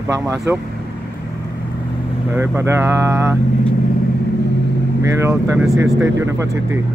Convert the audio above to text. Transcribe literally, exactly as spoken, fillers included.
Gerbang masuk daripada Middle Tennessee State University.